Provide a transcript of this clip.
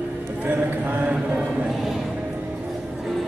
But then a kind old man.